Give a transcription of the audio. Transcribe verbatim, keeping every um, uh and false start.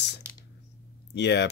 Yeah.